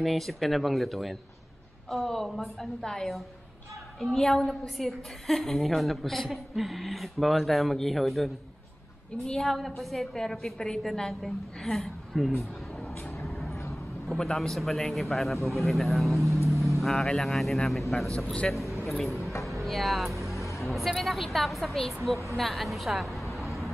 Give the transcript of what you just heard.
Naisip ka na bang lutuin? Oo, mag-ano tayo? Inihaw na pusit. Inihaw na pusit. Bawal tayo mag-ihaw doon. Inihaw na pusit pero piprito natin. Pupunta kami sa palengke para bumili ng mga kailanganin namin para sa pusit. Kami. Yeah. Kasi may nakita ako sa Facebook na ano siya,